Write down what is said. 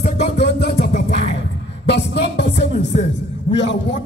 2 Corinthians chapter 5, verse number 7 says, we are walking.